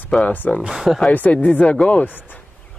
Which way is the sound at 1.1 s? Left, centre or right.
Left.